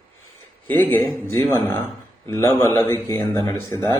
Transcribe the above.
ಹೀಗೆ ಜೀವನ ಲವಲವಿಕೆಯಿಂದ ನಡೆಸಿದಾಗ.